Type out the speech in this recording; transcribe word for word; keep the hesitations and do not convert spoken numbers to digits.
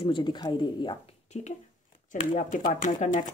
मुझे दिखाई दे रही है आपकी, ठीक है। चलिए आपके पार्टनर का नेक्स्ट।